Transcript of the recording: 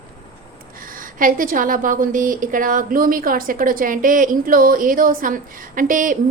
Health చాలా బాగుంది. ఇక్కడ గ్లూమీ కార్డ్స్ ఎక్కడ వచ్చాయంటే ఇంట్లో ఏదో అంటే.